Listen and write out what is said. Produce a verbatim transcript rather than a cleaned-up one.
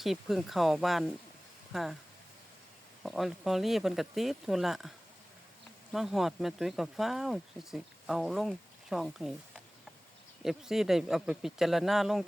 คลิปเพิ่งเข้าบ้านค่ะ พอพอลี่เพิ่นก็ติดธุระ มาฮอดแม่ตุ้ยก็ฟ้าวสิเอาลงช่องให้ FC ได้เอาไปพิจารณาลง